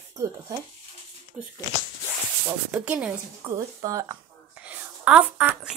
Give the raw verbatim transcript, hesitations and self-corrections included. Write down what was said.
Good, okay? Just good. Well, beginner isn't good, but I've actually.